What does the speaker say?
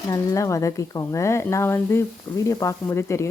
நல்லா வதக்கிக்கோங்க. நான் வந்து வீடியோ பார்க்கும்போதே தெரியும்.